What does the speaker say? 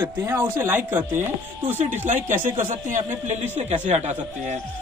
करते हैं और उसे लाइक करते हैं तो उसे डिसलाइक कैसे कर सकते हैं, अपने प्लेलिस्ट से कैसे हटा सकते हैं।